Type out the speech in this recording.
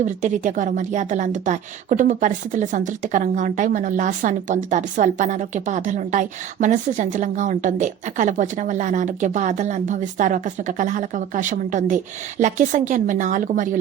వృత్తిరీత్యా గౌరవ మర్యాదలు అందుతాయి. కుటుంబ పరిస్థితులు సంతృప్తికరంగా ఉంటాయి. మనోల్లాసాన్ని పొందుతారు. స్వల్ప అనారోగ్య బాధలు ఉంటాయి. మనస్సు చంచలంగా ఉంటుంది. అకాల భోజనం వల్ల అనారోగ్య బాధలను అనుభవిస్తారు. ఆకస్మిక కలహాలకు అవకాశం ఉంటుంది. లక్కీ సంఖ్య 84 మరియు.